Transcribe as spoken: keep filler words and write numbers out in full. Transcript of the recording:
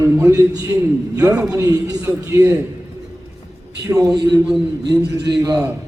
물리친 여러분이 있었기에 피로 일군 민주주의가.